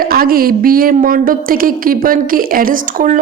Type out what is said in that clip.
আগে বিয়ের মণ্ডপ থেকে কৃপানকে অ্যারেস্ট করলো।